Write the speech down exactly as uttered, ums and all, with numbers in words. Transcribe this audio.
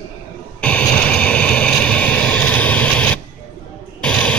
(no speech)